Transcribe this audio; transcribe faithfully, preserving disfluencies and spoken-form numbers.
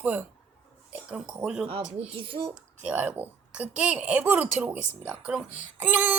거예요. 네, 그럼 그걸로 아, 모지수? 제 말고 그 게임 앱으로 들어오겠습니다. 그럼 안녕.